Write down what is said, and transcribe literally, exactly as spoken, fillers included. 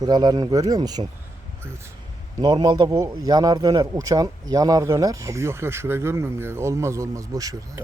Şuralarını görüyor musun? Evet. Normalde bu yanar döner, uçan yanar döner. Abi yok ya, şuraya görmüyorum ya. Olmaz olmaz, boş ver.